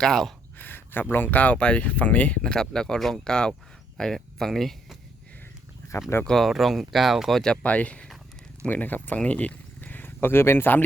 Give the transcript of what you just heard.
9ครับร่อง9ไปฝั่งนี้นะครับ แล้วก็ร่อง9ไปฝั่งนี้ นะครับแล้วก็ร่อง9ก็จะไป มือนะครับฝั่งนี้อีก ก็คือเป็นสาม